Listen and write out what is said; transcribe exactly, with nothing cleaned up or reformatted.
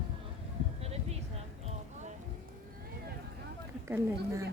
Kakalina.